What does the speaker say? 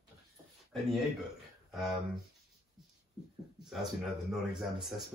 NEA book. So as we know, the non-exam assessment.